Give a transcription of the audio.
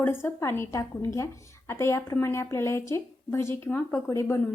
थोडंसं पाणी टाकून घ्या. आता याप्रमाणे आपल्याला याचे भजे किंवा पकोडे बनवून.